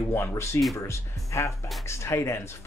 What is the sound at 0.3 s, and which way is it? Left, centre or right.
Speech, left.